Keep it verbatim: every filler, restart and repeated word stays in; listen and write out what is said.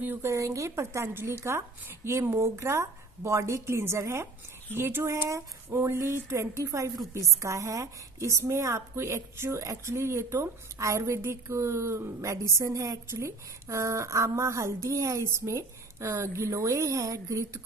Review करेंगे पतंजलि का ये मोगरा बॉडी क्लींजर है। ये जो है only twenty five rupees का है। इसमें आपको एक्चुअली ये तो आयुर्वेदिक मेडिसिन है, एक्चुअली आमा हल्दी है इसमें, गिलोय है, घृत।